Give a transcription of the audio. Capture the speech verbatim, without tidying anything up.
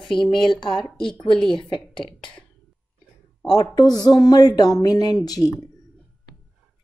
Female are equally affected. Autosomal dominant gene.